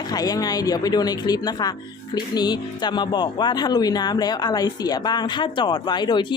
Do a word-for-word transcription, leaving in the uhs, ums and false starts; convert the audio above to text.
ไขยังไง เดี๋ยวไปดูในคลิปนะคะ คลิปนี้จะมาบอกว่าถ้าลุยน้ำแล้วอะไรเสียบ้าง ถ้าจอดไว้โดยที่